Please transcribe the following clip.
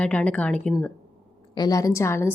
ആയിട്ടാണ് കാണിക്കുന്നത്. എല്ലാവരും ചാനൽ.